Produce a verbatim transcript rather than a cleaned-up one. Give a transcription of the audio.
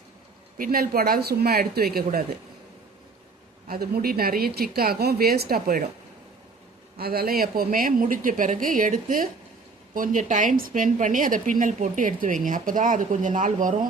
பின்னல் போடாத சும்மா எடுத்து வைக்கக்கூடாது. அது முடி நிறைய சிக்காகும், வேஸ்ட்டாக போயிடும். அதால் எப்போவுமே முடித்த பிறகு எடுத்து கொஞ்சம் டைம் ஸ்பெண்ட் பண்ணி அதை பின்னல் போட்டு எடுத்து வைங்க. அப்போ தான் அது கொஞ்சம் நாள் வரும்.